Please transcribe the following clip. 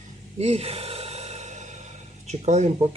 І чекаємо, поки.